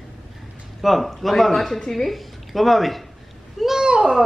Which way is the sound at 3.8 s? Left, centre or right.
Right.